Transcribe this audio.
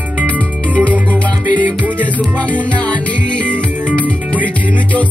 Umurongo wa mbere kugeza uwa munani, buri kintu cyose.